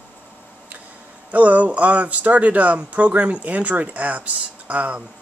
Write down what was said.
Hello, I've started programming Android apps.